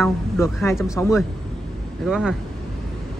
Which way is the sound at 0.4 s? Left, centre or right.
Centre.